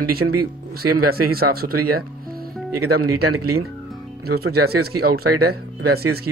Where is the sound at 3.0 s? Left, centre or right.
Right.